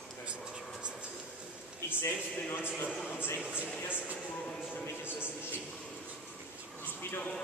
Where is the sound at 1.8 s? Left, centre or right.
Left.